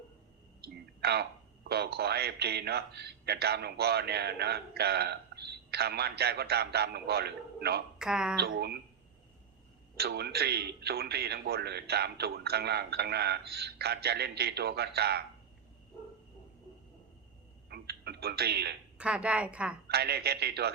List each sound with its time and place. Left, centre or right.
0.6 s speech: right
7.9 s speech: centre
8.4 s speech: right
10.0 s speech: right
17.7 s a sound: right
18.9 s a woman's voice: centre
19.9 s speech: right